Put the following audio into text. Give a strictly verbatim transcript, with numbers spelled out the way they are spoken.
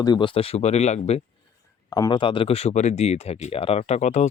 দুই বস্তা সুপারি লাগবে, আমরা তাদেরকে সুপারি দিয়ে থাকি। আর আরেকটা কথা।